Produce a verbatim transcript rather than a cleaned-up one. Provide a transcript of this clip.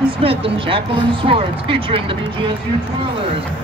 Smith and Jacqueline Swartz, featuring the B G S U Twirlers.